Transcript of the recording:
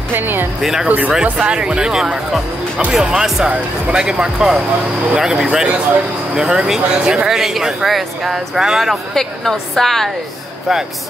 Opinion. They're not gonna be ready for me when I get my car. I'll be on my side. When I get my car, they're not gonna be ready. You heard me? You heard it here first, guys. Rara don't pick no side. Facts.